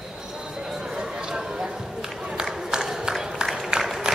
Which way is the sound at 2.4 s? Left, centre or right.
Centre.